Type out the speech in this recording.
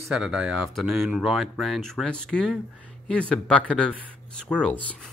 Saturday afternoon, Wright Ranch Rescue. Here's a bucket of squirrels.